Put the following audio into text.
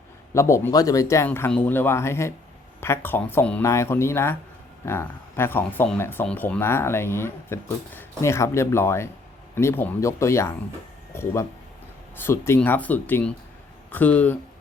ระบบมันก็จะไปแจ้งทางนู้นเลยว่าให้แพ็คของส่งนายคนนี้นะ แพ็คของส่งเนี่ยส่งผมนะอะไรอย่างนี้ เสร็จปุ๊บนี่ครับเรียบร้อย อันนี้ผมยกตัวอย่างโหแบบ สุดจริงครับ สุดจริง คือ